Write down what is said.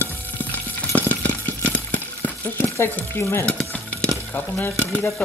This just takes a few minutes. A couple minutes to heat up the